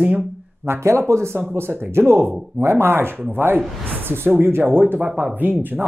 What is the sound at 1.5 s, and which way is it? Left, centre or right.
Speech, right.